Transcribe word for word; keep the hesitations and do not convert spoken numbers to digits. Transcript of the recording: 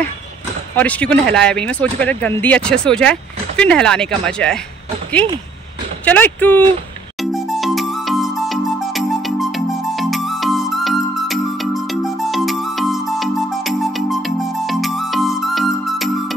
और इसकी को नहलाया भी नहीं, मैं सोची पहले गंदी अच्छे से हो जाए फिर नहलाने का मजा है। ओके चलो इक्कू।